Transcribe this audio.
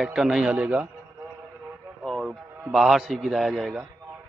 Tractor नहीं हलेगा और बाहर से गिराया जाएगा।